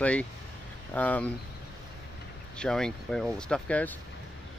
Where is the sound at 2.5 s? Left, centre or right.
Centre.